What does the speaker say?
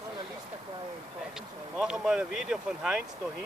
Mach mal ein Video von Heinz da hinten.